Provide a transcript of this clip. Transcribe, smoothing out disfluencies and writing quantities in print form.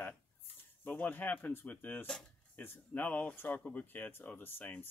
But what happens with this is not all charcoal briquettes are the same.